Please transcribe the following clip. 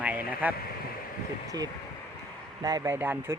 ม่นะครับ ชุดชีพ ได้ใบดันชุด